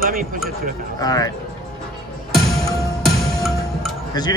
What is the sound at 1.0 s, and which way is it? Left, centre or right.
Speech, centre.